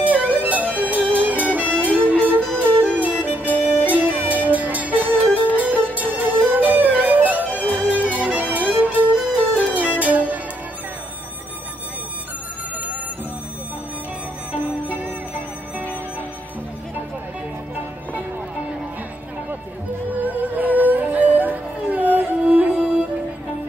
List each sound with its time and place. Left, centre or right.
0.0 s music: right
14.5 s music: right
20.2 s music: right